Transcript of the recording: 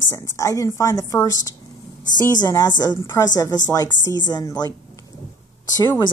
I didn't find the first season as impressive as, like, season, like, 2 was.